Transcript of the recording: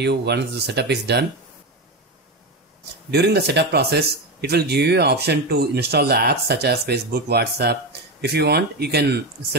You once the setup is done. During the setup process, it will give you an option to install the apps such as Facebook, WhatsApp. If you want, you can